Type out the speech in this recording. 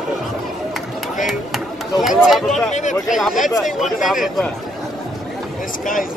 Okay. Let's say 1 minute. Let's say 1 minute. This guy.